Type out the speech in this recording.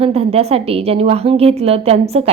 धंद्यासाठी ज्यांनी वाहन घेतलं त्यांचं काय?